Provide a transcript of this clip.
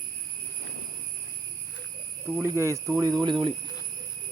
തൂളി guys, തൂളി തൂളി തൂളി.